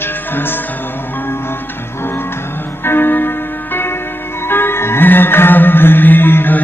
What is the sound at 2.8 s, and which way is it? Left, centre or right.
Music, left.